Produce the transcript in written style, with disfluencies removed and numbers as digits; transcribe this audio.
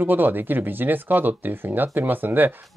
ることができるビジネスカードっていう風になっておりますんで、